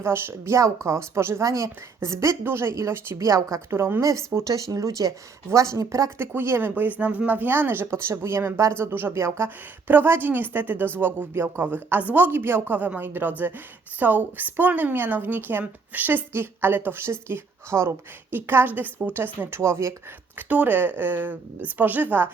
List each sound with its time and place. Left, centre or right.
0.0 s a woman's voice: right
3.2 s speech: right
3.7 s a woman's voice: right
4.5 s a woman's voice: right
6.1 s a woman's voice: right
20.5 s a woman's voice: right